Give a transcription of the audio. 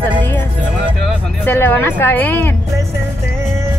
Sandías. Se le van a tirar las sandías. Se le van a caer.